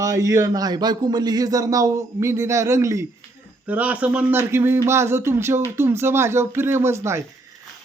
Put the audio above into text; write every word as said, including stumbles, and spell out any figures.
N I. बायको म्हणली, हे जर नाव मेहंदी नाही रंगली तर असं म्हणणार की मी माझं तुमच्या तुमचं माझ्यावर प्रेमच नाही.